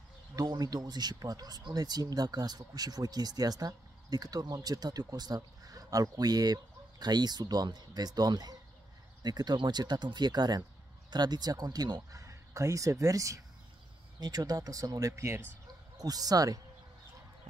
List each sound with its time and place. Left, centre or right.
0.4 s speech: right
14.2 s speech: right
16.0 s speech: right